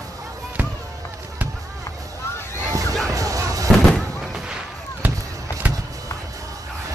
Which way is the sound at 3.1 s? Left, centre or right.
Right.